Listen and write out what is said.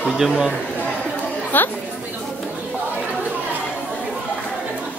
Video mo. Ha?